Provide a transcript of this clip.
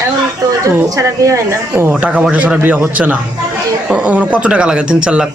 এখন তো যৌতুক ছাড়া বিয়ে হয় না। ও, টাকা পয়সা ছাড়া বিয়ে হচ্ছে না। ও, মানে কত টাকা লাগে? 3-4 লাখ।